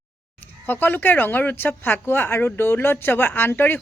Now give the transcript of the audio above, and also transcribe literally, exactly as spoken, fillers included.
সকলোকে ৰঙৰ উৎসৱ ফাকুৱা আৰু দৌলোৎসৱৰ আন্তৰিক।